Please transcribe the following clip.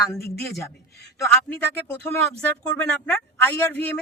ডান দিক দিয়ে যাবে। তো আপনি তাকে প্রথমে অবজার্ভ করবেন আপনার আইআরভিএম।